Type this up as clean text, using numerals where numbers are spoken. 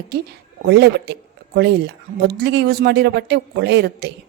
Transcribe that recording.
ಹಾಕಿ ಒಳ್ಳೆ ಬಟ್ಟೆ, ಕೊಳೆ ಇಲ್ಲ. ಮೊದಲಿಗೆ ಯೂಸ್ ಮಾಡಿರೋ ಬಟ್ಟೆ ಕೊಳೆ ಇರುತ್ತೆ.